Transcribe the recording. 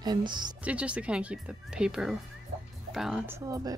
And just to kind of keep the paper balance a little bit.